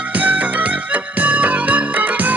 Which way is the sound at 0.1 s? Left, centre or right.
Right.